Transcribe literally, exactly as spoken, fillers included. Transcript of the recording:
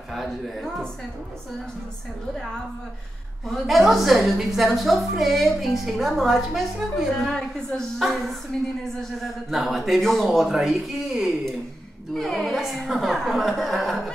Cá direto. Nossa, eram uns anjos, você adorava. Eram os anjos, me fizeram sofrer, pensei na morte, mas tranquilo. Ai, que exagero, essa menina é exagerada. Não, mas teve um outro aí que doeu meu coração.